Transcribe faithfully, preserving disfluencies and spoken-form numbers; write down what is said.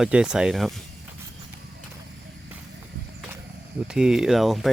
เอาใจใส่นะครับ อยู่ที่เราไป